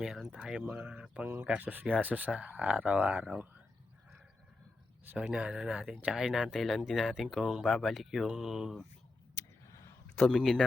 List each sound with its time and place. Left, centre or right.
0.0 s speech: centre
1.1 s speech: right
5.2 s speech: centre
9.3 s a sound: left
10.2 s speech: centre